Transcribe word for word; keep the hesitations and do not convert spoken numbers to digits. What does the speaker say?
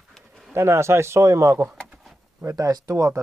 Tänään sais soimaan, kun vetäis tuolta.